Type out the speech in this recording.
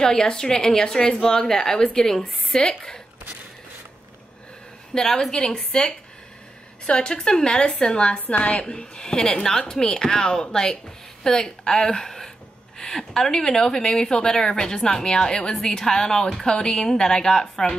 Y'all yesterday in yesterday's vlog that I was getting sick. So I took some medicine last night and it knocked me out. Like I don't even know if it made me feel better or if it just knocked me out. It was the Tylenol with codeine that I got from